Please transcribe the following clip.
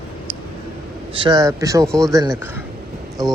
Ще пішов холодильник.